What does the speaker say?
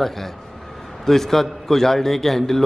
रखा है, तो इसका कोई झाड़ नहीं है कि हैंडल।